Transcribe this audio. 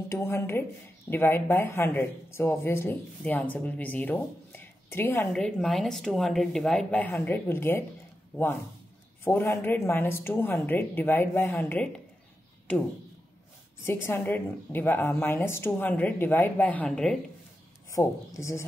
200 divide by 100. So obviously the answer will be 0. 300 minus 200 divide by 100 will get 1. 400 minus 200 divide by 100, 2. 600 minus 200 divide by 100, 4. This is